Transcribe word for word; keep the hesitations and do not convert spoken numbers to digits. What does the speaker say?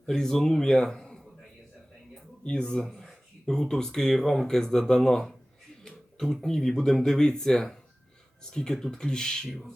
Різонув я із рутовської рамки з Дадана трутнів і будемо дивитися, скільки тут кліщів.